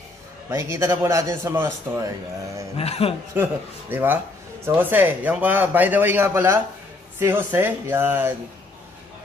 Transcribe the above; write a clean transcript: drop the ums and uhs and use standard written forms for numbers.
Makikita na po natin sa mga store. Yan. Di ba? So, Jose, yung pa, by the way nga pala, si Jose, yan.